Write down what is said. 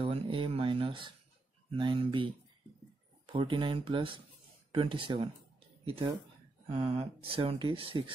7a minus 9b, 49 plus 27, इथं 76.